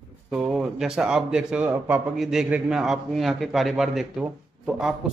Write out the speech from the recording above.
तो जैसा आप देखते हो, पापा की देख रेख में आप यहाँ के कारोबार देखते हो, तो आपको।